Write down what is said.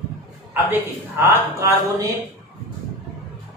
अब देखिए धातु कार्बोनेट।